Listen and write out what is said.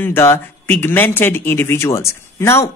The pigmented individuals. Now,